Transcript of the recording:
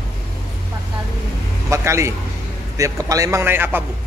4 kali. 4 kali. Tiap ke Palembang naik apa, Bu?